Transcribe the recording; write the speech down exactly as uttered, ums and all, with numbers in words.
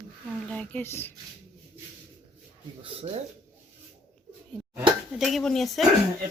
লাগিছে। কি করছে? এতিয়া কি বনি আছে?